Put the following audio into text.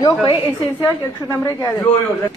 Yox, esensial kürdəmirə gəlir. Yox, yox.